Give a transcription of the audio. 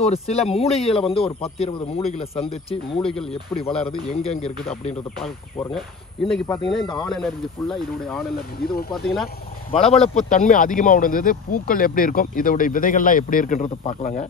ஒரு சில மூலிகைகளை வந்து ஒரு 10-20 மூலிகைகளை சந்தித்து மூலிகைகள் எப்படி வளருது, எங்கெங்கே இருக்குது அப்படின்றத பார்க்க போகிறோங்க. இன்றைக்கி பார்த்தீங்கன்னா இந்த ஆன் எனர்ஜி ஃபுல்லாக இதோடைய ஆன் எனர்ஜி இது பார்த்தீங்கன்னா வளவளப்பு தன்மை அதிகமாக உணர்ந்தது. பூக்கள் எப்படி இருக்கும், இதோடைய விதைகள்லாம் எப்படி இருக்குன்றதை பார்க்கலாங்க.